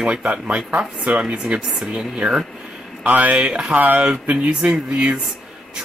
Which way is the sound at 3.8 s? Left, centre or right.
Right.